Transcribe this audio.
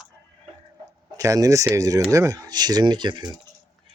Kendini sevdiriyorsun değil mi? Şirinlik yapıyorsun.